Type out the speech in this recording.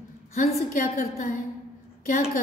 हंस क्या करता है, क्या?